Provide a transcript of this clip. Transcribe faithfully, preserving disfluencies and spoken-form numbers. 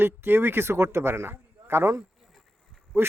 কেউই কিছু করতে পারে না, কারণ ওই।